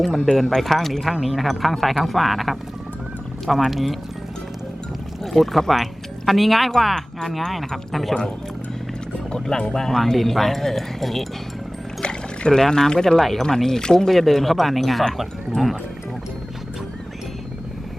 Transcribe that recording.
มันเดินไปข้างนี้ข้างนี้นะครับ ข้างซ้ายข้างขวานะครับ ประมาณนี้ อุดเข้าไป อันนี้ง่ายกว่างานง่ายนะครับท่านผู้ชม กดหลังบ้าง วางดินไป อันนี้ เสร็จแล้วน้ำก็จะไหลเข้ามานี่ กุ้งก็จะเดินเข้ามาในงา ทดสอบก่อนดูก่อน